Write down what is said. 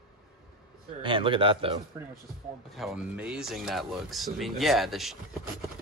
Man, look at that though. This is pretty much just four. Look how amazing that looks. I mean, yeah, the.